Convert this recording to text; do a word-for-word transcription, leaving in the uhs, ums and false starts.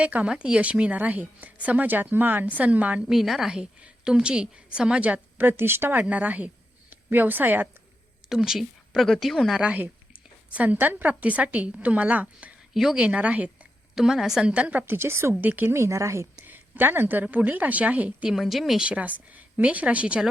कामात यश मिळणार आहे. समाजात मान सन्मान मिळणार आहे. तुमची समाजात प्रतिष्ठा वाढणार आहे. व्यवसायात तुमची प्रगती होणार आहे. संतान प्राप्तीसाठी तुम्हाला योग येणार आहेत. तुम्हाला संतान प्राप्तीचे सुख देखील मिळणार आहे. त्यानंतर पुढील राशी आहे ती म्हणजे मेष रास. मेष राशीच्या.